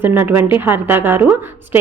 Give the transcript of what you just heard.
ఉన్నటువంటి హరిత గారు.